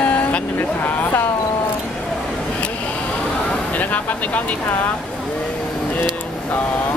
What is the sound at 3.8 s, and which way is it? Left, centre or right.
Speech, centre.